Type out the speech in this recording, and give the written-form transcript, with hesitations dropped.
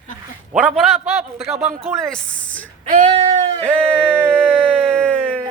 What up, what up, up? Taga Bangkulis! Hey! Hey!